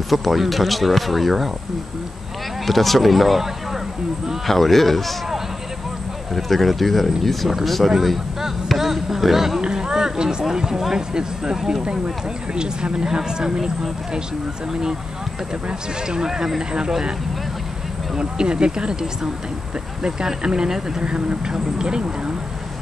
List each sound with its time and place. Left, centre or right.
0.1 s speech: centre
2.6 s speech: centre
4.5 s speech: centre
6.3 s speech: centre
8.6 s a sound: centre
9.6 s a sound: right
11.0 s speech: right
12.5 s speech: right
14.7 s speech: right
16.1 s speech: right
18.1 s speech: right
20.0 s speech: right